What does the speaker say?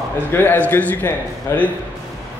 As good as you can. Ready?